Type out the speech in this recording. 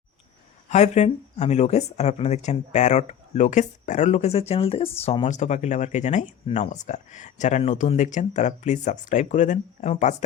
Hi friend, আমি লোকেশ আর আপনারা দেখছেন প্যারট লোকেশ। প্যারট লোকেশের চ্যানেল থেকে সমস্ত পাখি লাভারকে জানাই নমস্কার। যারা নতুন দেখছেন তারা প্লিজ সাবস্ক্রাইব করে দেন এবং পাশে।